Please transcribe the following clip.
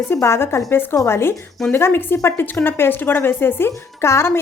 బాగా కలిపేసుకోవాలి. ముందుగా మిక్సీ పట్టించుకున్న పేస్ట్ కూడా వేసేసి కారం.